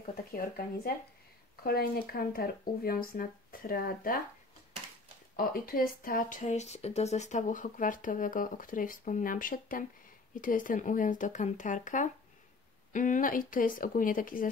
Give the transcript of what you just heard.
Jako taki organizer. Kolejny kantar uwiąz na Trada. O, i tu jest ta część do zestawu hogwartowego, o której wspominałam przedtem. I tu jest ten uwiąz do kantarka. No i to jest ogólnie taki